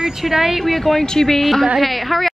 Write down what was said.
Today we are going to be... Okay, hurry up.